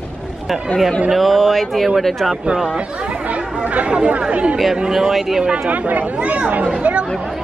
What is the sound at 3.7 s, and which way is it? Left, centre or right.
Speech, right.